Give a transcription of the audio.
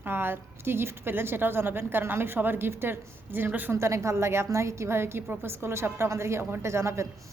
আর কী gift পেলেন সেটাও জানাবেন, কারণ আমি সবার গিফটের জিনিসগুলো শুনতে অনেক ভালো লাগে। আপনাকে কীভাবে কী প্রপোজ করলো সবটা আমাদেরকে কমেন্টে জানাবেন।